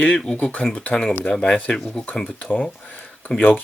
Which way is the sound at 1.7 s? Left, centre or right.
Centre.